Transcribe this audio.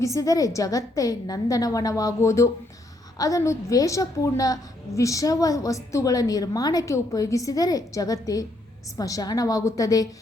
ಉಪಯೋಗಿಸಿದರೆ ಜಗತ್ತೇ ನಂದನವನವಾಗುವುದು. ಅದನ್ನು ದ್ವೇಷಪೂರ್ಣ ವಿಷವಸ್ತುಗಳ ನಿರ್ಮಾಣಕ್ಕೆ ಉಪಯೋಗಿಸಿದರೆ ಜಗತ್ತೇ ಸ್ಮಶಾನವಾಗುತ್ತದೆ.